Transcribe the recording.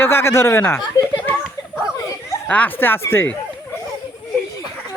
কেউ কাকে ধরবে না। আস্তে আস্তে।